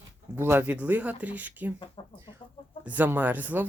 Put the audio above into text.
Була відлига трішки, замерзла.